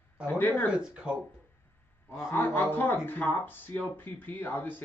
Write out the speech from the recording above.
I wonder if it's Cope. I'll call it Copp, C-O-P-P. I'll just say.